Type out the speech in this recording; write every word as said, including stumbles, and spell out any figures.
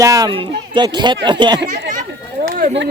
Jam, jaket.